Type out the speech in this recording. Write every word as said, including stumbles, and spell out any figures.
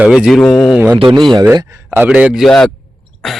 હવે જીરું વાંધો નહીં આવે. આપણે એક જો આ.